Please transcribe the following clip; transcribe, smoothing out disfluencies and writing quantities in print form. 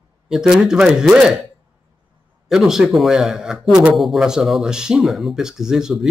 Então a gente vai ver, eu não sei como é a curva populacional da China, não pesquisei sobre